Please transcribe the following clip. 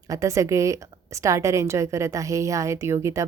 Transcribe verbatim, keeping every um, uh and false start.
आता सगळे starter enjoy करत आहे. ह्या आहेत योगिता.